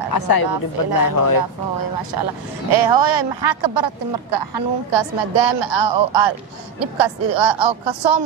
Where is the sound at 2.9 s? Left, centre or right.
Right.